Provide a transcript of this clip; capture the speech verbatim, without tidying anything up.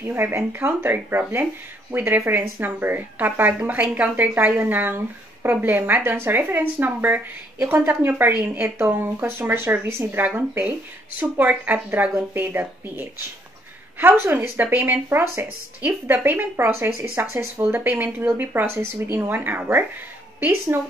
You have encountered problem with reference number. Kapag maka-encounter tayo ng problema doon sa reference number, i-contact nyo pa rin itong customer service ni DragonPay, support at dragonpay dot p h. How soon is the payment processed? If the payment process is successful, the payment will be processed within one hour. Please note